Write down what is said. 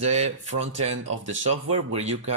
The front end of the software where you can